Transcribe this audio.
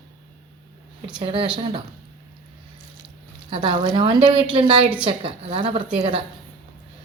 ഇടിച്ചക്കയുടെ കഷ്ണം കണ്ടോ? അത് അവനവന്റെ വീട്ടിലുണ്ടായ ഇടിച്ചക്ക, അതാണ് പ്രത്യേകത.